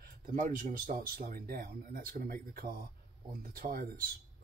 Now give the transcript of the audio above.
The motor's going to start slowing down, and that's going to make the car on the tyre that's